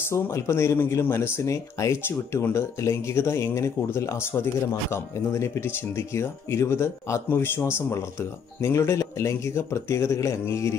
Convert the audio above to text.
ദിവസവും അല്പനേരമെങ്കിലും മനസ്സിനെ അയച്ചു വിട്ടുകൊണ്ട് ലൈംഗികത എങ്ങനെ കൂടുതൽ ആസ്വാദ്യകരമാക്കാം എന്നതിനെപ്പറ്റി ചിന്തിക്കുക. 20. ആത്മവിശ്വാസം വളർത്തുക. നിങ്ങളുടെ ലൈംഗിക പ്രത്യേകതകളെ അംഗീകരിക്കുക.